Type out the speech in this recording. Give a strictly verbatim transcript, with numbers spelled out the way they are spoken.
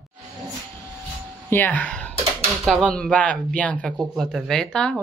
Ja, unë ka vënë mba Bianca kukllat e veta.